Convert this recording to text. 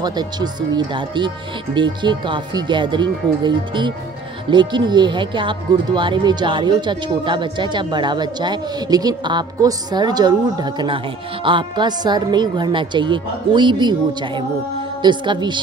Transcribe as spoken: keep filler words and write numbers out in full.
बहुत अच्छी सुविधा थी। देखिए काफ़ी गैदरिंग हो गई थी। लेकिन ये है कि आप गुरुद्वारे में जा रहे हो, चाहे छोटा बच्चा है चाहे बड़ा बच्चा है, लेकिन आपको सर ज़रूर ढकना है, आपका सर नहीं उघड़ना चाहिए, कोई भी हो चाहे वो। तो इसका विशेष।